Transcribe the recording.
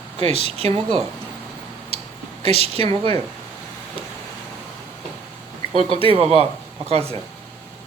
그냥 쉽게 먹어. 그냥 쉽게 먹어요. 오늘 껍데기 봐봐. 바꿨어요.